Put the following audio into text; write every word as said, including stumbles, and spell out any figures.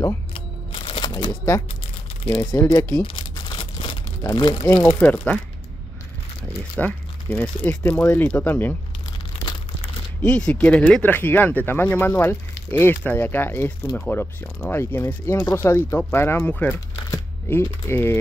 Ahí está. Tienes el de aquí también en oferta. Ahí está. Tienes este modelito también. Y si quieres letra gigante, tamaño manual, esta de acá es tu mejor opción, ¿no? Ahí tienes en rosadito para mujer y eh,